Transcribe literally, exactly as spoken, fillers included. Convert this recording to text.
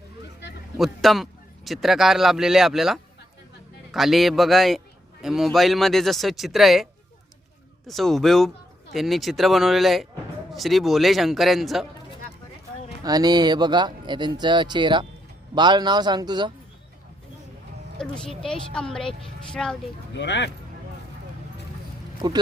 उत्तम चित्रकार लाभलेले आहे आपल्याला. खाली बघा, मोबाईलमध्ये जसं चित्र आहे तसं हुबेहूब त्यांनी चित्र बनवलेलं आहे श्री भोले शंकर यांचं. आणि हे बघा, हे त्यांचा चेहरा. बाळ, नाव सांग तुझं. ऋषिकेश अमरेश श्रावदे. कुठला?